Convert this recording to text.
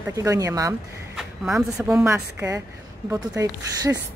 Takiego nie mam. Mam ze sobą maskę, bo tutaj wszyscy